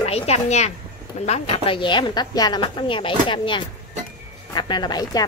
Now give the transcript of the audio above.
700 nha. Mình bán cặp là rẻ, mình tách ra là mắc lắm nha, 700 nha. Cặp này là 700.